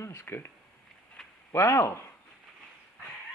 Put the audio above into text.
That's good. Wow.